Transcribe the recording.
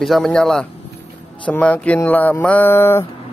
Bisa menyala. Semakin lama.